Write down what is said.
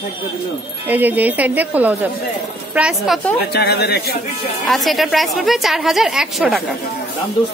এই যে এই সাইড দিয়ে খোলাও যাবে। প্রাইস কত? 4100। আচ্ছা, এটার প্রাইস পড়বে 4100 টাকা।